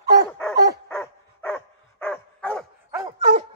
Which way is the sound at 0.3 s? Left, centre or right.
Centre.